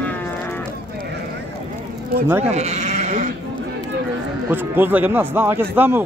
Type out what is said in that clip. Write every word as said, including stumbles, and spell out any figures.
Kimdan ekan bu? Qo'zilar kimdan? Sizdan aka, sizdanmi?